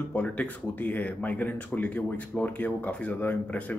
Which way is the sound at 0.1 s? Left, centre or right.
Centre.